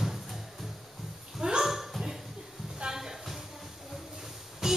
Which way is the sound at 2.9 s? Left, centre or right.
Right.